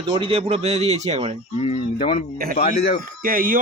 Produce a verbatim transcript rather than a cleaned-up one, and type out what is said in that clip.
দড়ি দিয়ে পুরো বেঁধে দিয়েছি একবারে। হুম, যেমন বাইরে যাও। কে?